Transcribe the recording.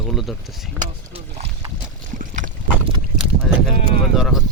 গুলো ধরতেছি। দেখেন কিভাবে ধরা হচ্ছে।